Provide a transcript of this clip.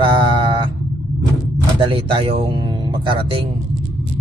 Para madali tayong makarating.